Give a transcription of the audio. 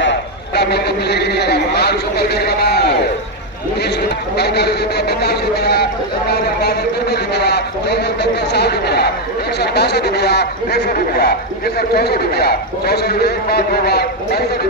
45 रुपया, 50 रुपया, 51, 52, 53 रुपया, 54, 55, 60 रुपया, 61, 62 रुपया, 100 रुपया, 164 रुपया, 64 रुपया, एक बार, दो बार, 65।